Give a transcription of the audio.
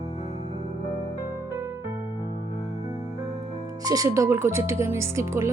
শেষের ডবল ক্রোচেটটিকে আমি স্কিপ করলাম।